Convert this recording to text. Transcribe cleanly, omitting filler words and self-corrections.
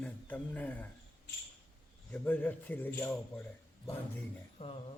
તમને જબરજસ્તી લઈ જવો પડે બાંધીને. હા.